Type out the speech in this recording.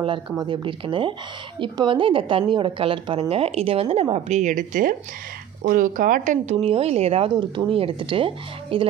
இருக்கும்போது எப்படி இருக்குன்னு. இப்போ வந்து இந்த தண்ணியோட கலர் பாருங்கள். இதை வந்து நம்ம அப்படியே எடுத்து ஒரு காட்டன் துணியோ இல்லை ஏதாவது ஒரு துணி எடுத்துகிட்டு இதில்